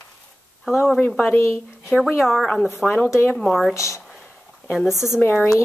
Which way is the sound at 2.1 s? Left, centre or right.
Centre.